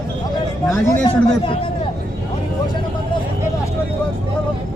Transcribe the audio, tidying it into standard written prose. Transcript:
ನಾಜಿನೇ ಸುಡಬೇಕು.